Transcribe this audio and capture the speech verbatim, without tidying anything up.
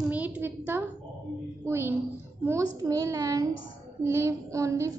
Mate with the queen. Most male ants live only.